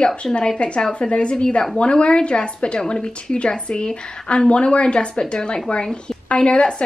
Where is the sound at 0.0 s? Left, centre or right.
Left.